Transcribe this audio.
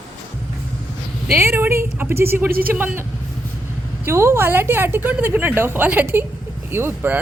ദേ റോഡി അപ്പ ചേച്ചി കുടി ചേച്ചി വന്ന്. യോ, വലാട്ടി ആട്ടിക്കൊണ്ട് നിൽക്കണുണ്ടോ വലാട്ടി? അയ്യോ, ഇപ്പോഴാണ്.